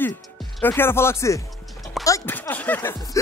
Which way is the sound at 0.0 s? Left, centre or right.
Left.